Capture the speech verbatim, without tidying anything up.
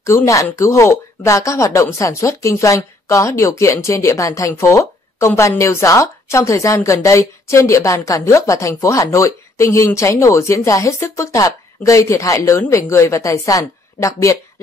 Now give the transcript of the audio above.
cứu nạn cứu hộ và các hoạt động sản xuất kinh doanh có điều kiện trên địa bàn thành phố. Công văn nêu rõ, trong thời gian gần đây, trên địa bàn cả nước và thành phố Hà Nội, tình hình cháy nổ diễn ra hết sức phức tạp, gây thiệt hại lớn về người và tài sản, đặc biệt.